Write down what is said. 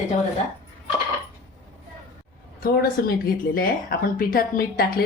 त्याच्यावर आता थोडंसं मीठ घेतलेलं आहे. आपण पिठात मीठ टाकले.